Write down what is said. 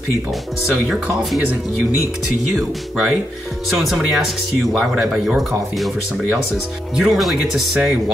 People. So your coffee isn't unique to you, right? So when somebody asks you, why would I buy your coffee over somebody else's? You don't really get to say.